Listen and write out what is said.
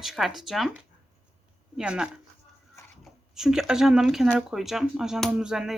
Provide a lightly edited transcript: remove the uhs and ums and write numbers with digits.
Çıkartacağım. Yana. Çünkü ajandamı kenara koyacağım. Ajandamın üzerinde.